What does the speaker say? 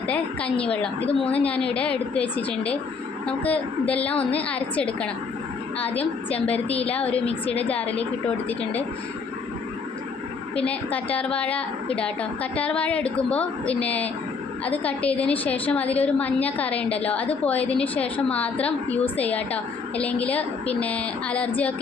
കഞ്ഞിവെള്ളം. ഇത് മൂന്നും ഞാനിവിടെ എടുത്തു വെച്ചിട്ടുണ്ട്. നമുക്ക് ഇതെല്ലാം ഒന്ന് അരച്ചെടുക്കണം. ആദ്യം ചെമ്പരത്തി ഇല ഒരു മിക്സിയുടെ ജാറിലേക്ക് ഇട്ട് കൊടുത്തിട്ടുണ്ട്. പിന്നെ കറ്റാർവാഴ ഇടാം കേട്ടോ. കറ്റാർവാഴ എടുക്കുമ്പോൾ പിന്നെ അത് കട്ട് ചെയ്തതിന് ശേഷം അതിലൊരു മഞ്ഞ കറയുണ്ടല്ലോ, അത് പോയതിന് ശേഷം മാത്രം യൂസ് ചെയ്യുക കേട്ടോ. അല്ലെങ്കിൽ പിന്നെ അലർജിയൊക്കെ.